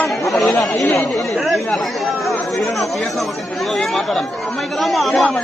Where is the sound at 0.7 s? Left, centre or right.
Left.